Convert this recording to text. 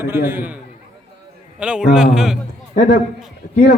ரெடியா இருக்கு. உள்ள இந்த கீழே.